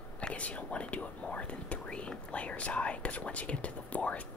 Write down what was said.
I guess you don't want to do it more than three layers high, because once you get to the fourth,